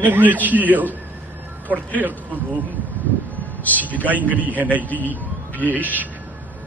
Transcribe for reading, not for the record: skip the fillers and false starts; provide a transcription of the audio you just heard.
Në një qiell, por herë të vonë, si nga i ngrihen e i ri bjeshkë.